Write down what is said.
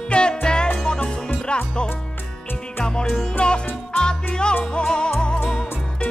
Quedémonos un rato y digámonos adiós.